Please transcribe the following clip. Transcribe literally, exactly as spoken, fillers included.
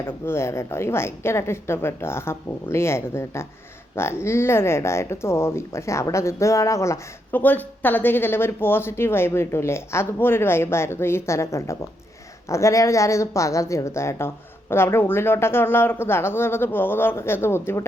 എടുക്കുകയാണ് കേട്ടോ. എനിക്ക് ഭയങ്കരമായിട്ട് ഇഷ്ടപ്പെട്ടു. ആഹാ, പൊളിയായിരുന്നു കേട്ടോ. നല്ലൊരു ഇടമായിട്ട് തോന്നി. പക്ഷേ അവിടെ നിന്ന് കാണാൻ കൊള്ളാം. നമുക്കൊരു സ്ഥലത്തേക്ക് ചെല്ലുമ്പോൾ ഒരു പോസിറ്റീവ് വൈബ് കിട്ടില്ലേ, അതുപോലൊരു വൈബായിരുന്നു ഈ സ്ഥലം കണ്ടപ്പോൾ. അങ്ങനെയാണ് ഞാനിത് പകർത്തിയെടുത്തത് കേട്ടോ. അപ്പോൾ നമ്മുടെ ഉള്ളിലോട്ടൊക്കെ ഉള്ളവർക്ക്, നടന്ന് നടന്ന് പോകുന്നവർക്കൊക്കെ എന്ത് ബുദ്ധിമുട്ടാണ്.